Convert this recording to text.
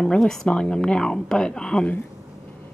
I'm really smelling them now, but.